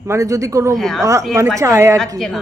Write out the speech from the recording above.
মানে যদি কোনো হ্যাঁ, আসছে, বাচ্চা মানে চায় আর কি। থাকছে না।